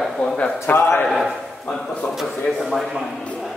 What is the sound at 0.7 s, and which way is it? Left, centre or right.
Speech, left.